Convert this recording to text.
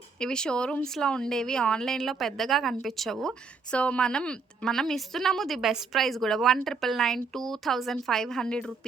ఇవి షోరూమ్స్లో ఉండేవి, ఆన్లైన్లో పెద్దగా కనిపించవు. సో మనం ఇస్తున్నాము the best price కూడా, 1999, 2500 rupees.